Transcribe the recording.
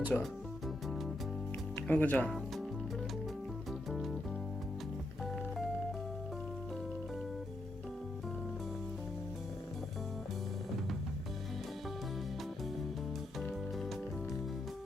좋아. 아이고 좋아.